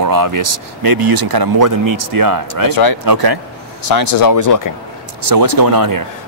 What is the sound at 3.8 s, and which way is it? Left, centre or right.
Speech, left.